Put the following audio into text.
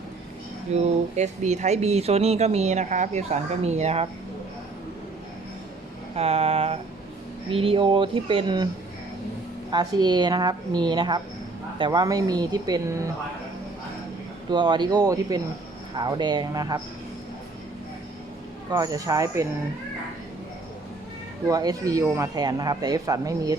USB Type B Sony ก็มีนะครับ Epson ก็มีนะครับ วิดีโอที่เป็น RCA นะครับมีนะครับ แต่ว่าไม่มีที่เป็น ตัว Audio ที่เป็นขาวแดงนะครับ ก็จะใช้เป็น ตัว SVO มาแทนนะครับ แต่ Epson ไม่มี